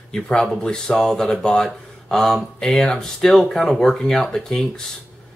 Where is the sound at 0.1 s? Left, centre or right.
Centre.